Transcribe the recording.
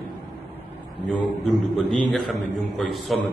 Ñu dund ba lii nga xam ne ñu ngi koy sonn.